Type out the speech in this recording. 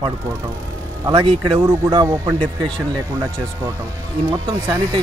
కాపాడుకోవటం, అలాగే ఇక్కడ ఎవరు కూడా ఓపెన్ డెఫికేషన్ లేకుండా చేసుకోవటం, ఈ మొత్తం శానిటేషన్.